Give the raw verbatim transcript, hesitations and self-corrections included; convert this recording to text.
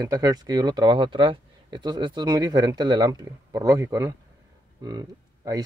Hertz que yo lo trabajo atrás. Esto, esto es muy diferente al del ampli, por lógico, ¿no? Mm, ahí.